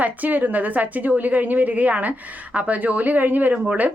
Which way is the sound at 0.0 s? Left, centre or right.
Right.